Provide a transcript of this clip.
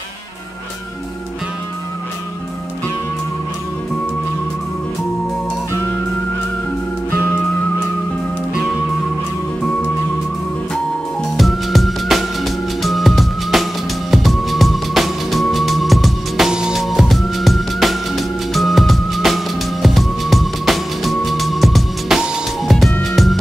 (no speech)